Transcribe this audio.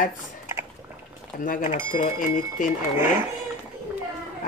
I'm not gonna throw anything away.